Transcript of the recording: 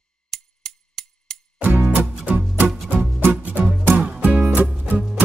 (no speech)